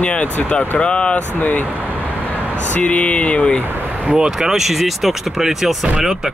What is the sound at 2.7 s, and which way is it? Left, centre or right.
Speech, left.